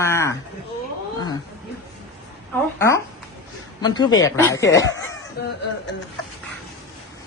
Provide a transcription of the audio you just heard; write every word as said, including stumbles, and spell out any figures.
อ่า เอา เอ้า มันคือแบกหลายแค่ เออเออเออ